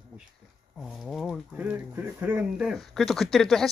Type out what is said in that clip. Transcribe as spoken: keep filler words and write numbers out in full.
오십 대. 어이구. 그래, 그래, 그랬는데. 그래도 그때라도.